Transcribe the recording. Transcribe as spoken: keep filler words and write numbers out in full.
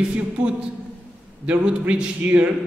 If you put the root bridge here,